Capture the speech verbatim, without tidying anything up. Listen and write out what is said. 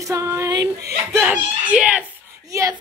Time. The yes, yes.